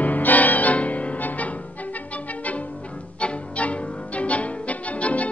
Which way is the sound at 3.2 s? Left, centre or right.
Left.